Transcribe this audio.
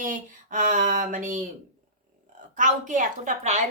মানে কাউকে এতটা প্রায়োরিটি।